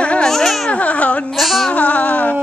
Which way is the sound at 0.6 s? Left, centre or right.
Left.